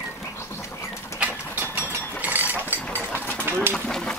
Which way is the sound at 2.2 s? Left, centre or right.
Right.